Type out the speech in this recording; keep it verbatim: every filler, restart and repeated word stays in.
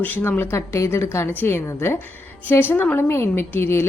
നമ്മൾ കട്ട് ചെയ്തെടുക്കുകയാണ് ചെയ്യുന്നത്. ശേഷം നമ്മൾ മെയിൻ മെറ്റീരിയൽ.